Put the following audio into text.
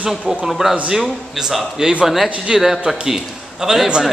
Um pouco no Brasil. Exato. E a Ivanete direto aqui. A Ivanete.